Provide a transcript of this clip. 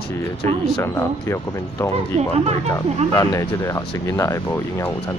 市的这预算啦，去予国民党议员杯葛，咱的这个学生囡仔会无营养午餐。